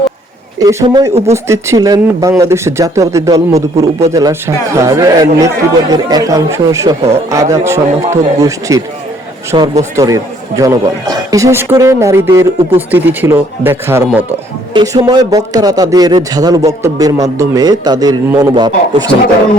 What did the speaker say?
এ সময় উপস্থিত ছিলেন বাংলাদেশ জাতীয়তাবাদী দল মধুপুর উপজেলা শাখার নেতৃবর্গের একাংশ সহ আজাদ সমর্থক গোষ্ঠীর সর্বস্তরের জনগণ। বিশেষ করে নারীদের উপস্থিতি ছিল দেখার মতো। এ সময় বক্তারা তাদের ঝাঁঝালো বক্তব্যের মাধ্যমে তাদের মনোভাব পোষণ করেন।